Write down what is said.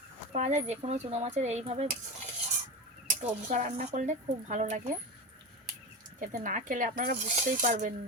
পাওয়া যায় যে কোনো চুনো মাছের এইভাবে টোপগা রান্না করলে খুব ভালো লাগে খেতে, না খেলে আপনারা বুঝতেই পারবেন।